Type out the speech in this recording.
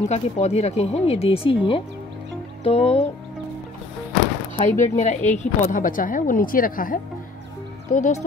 नीमका के पौधे रखे हैं, ये देसी ही हैं। तो हाइब्रिड मेरा एक ही पौधा बचा है, वो नीचे रखा है। तो दोस्तों।